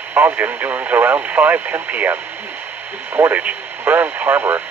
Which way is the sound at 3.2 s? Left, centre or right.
Right.